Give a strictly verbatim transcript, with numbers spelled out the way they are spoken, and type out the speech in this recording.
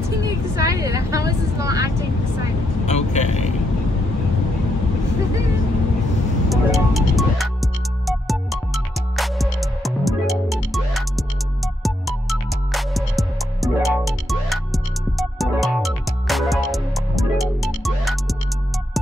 Acting excited. How is this not acting excited? Okay.